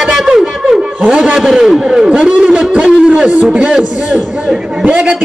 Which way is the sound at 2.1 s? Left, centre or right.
Centre.